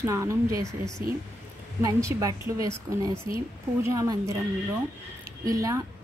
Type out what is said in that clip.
స్నానం చేసేసి మంచి బట్టలు వేసుకునేసి పూజా మందిరంలో ఇలా.